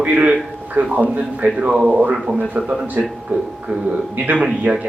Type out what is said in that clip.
위를 걷는 베드로를 보면서 또는 그 믿음을 이야기.